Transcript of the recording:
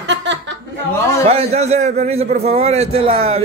Vale, entonces, permiso, por favor. Esta es la.